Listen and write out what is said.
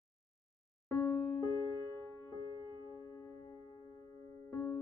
(no speech)